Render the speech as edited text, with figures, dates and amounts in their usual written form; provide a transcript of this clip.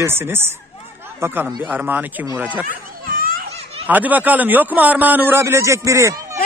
Bilirsiniz. Bakalım bir armağanı kim vuracak? Hadi bakalım, yok mu armağanı vurabilecek biri?